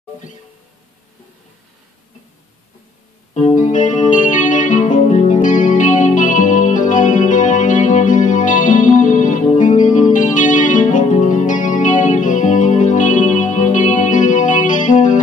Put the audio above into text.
(no speech)